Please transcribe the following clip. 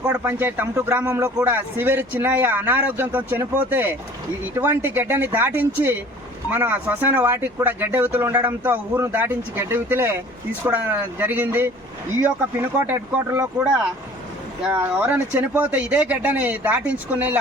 కోట పంచాయతీ తమటు గ్రామంలో కూడా సివేరి చిన్నయ్య అనారోగ్యంతో చనిపోతే ఇటువంటి గడ్డని దాటించి మన శ్మశాన వాటికి కూడా గడ్డ వితులు ఉండడంతో ఊరును దాటించి గడ్డ వితులే తీసుకోవడం జరిగింది. ఈ యొక్క పినకోట హెడ్ క్వార్టర్లో కూడా ఎవరైనా చనిపోతే ఇదే గడ్డని దాటించుకుని.